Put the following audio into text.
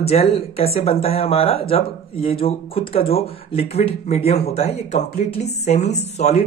Jail कैसे बनता है हमारा, जब ये जो खुद का जो लिक्विड मीडियम होता है ये completely semi solid.